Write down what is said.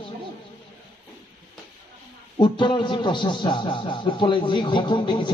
উৎপলৰ যি প্ৰচেষ্টা, উৎপলে যি সপোন দেখিছে।